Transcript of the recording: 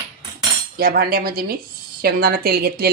या भांड्यामध्ये मी शेंगदाणा तेल घेतलेलं.